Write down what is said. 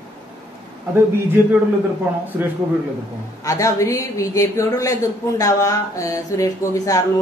അത് BJPയോടുള്ള എതിർപ്പാണോ സുരേഷ് ഗോപിയോടുള്ള എതിർപ്പാണോ? അത് അവര് BJPയോടുള്ള എതിർപ്പുണ്ടാവാ, സുരേഷ് ഗോപി സാറിനോട്.